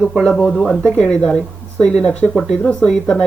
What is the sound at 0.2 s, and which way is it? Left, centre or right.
Speech, centre.